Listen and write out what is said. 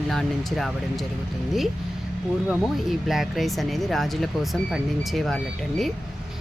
తమిళనాడు నుంచి రావడం జరుగుతుంది. పూర్వము ఈ బ్లాక్ రైస్ అనేది రాజుల కోసం పండించే వాళ్ళటండి.